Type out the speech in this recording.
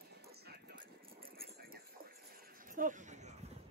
Oh.